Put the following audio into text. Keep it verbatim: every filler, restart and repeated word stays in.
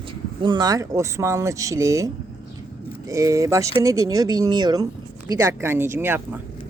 Bunlar Osmanlı çileği. Ee, başka ne deniyor bilmiyorum. Bir dakika anneciğim, yapma.